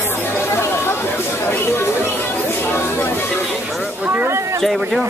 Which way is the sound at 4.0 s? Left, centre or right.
Right.